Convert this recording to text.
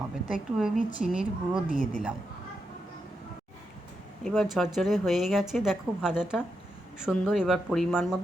হবে। তো একটু আমি চিনির গুঁড়ো দিয়ে দিলাম। এবার ঝরঝরে হয়ে গেছে, দেখো ভাজাটা সুন্দর। এবার পরিমাণ মতো।